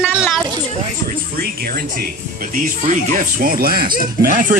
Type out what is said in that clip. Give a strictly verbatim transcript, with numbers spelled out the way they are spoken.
Not allowed to. Price or its free guarantee. But these free gifts won't last. Mattress.